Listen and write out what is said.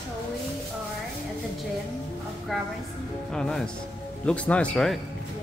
So we are at the gym of Gramercy. Oh, nice. Looks nice, right?